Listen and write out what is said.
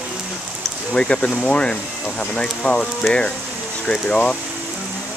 Wake up in the morning, I'll have a nice polished bear. Scrape it off.